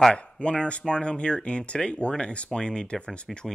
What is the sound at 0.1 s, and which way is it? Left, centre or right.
Speech, left.